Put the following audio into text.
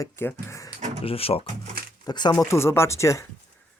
Lekkie, że szok. Tak samo tu, zobaczcie.